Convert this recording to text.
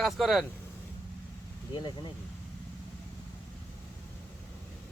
কাজ করেন। দিয়ে লেছে নাকি?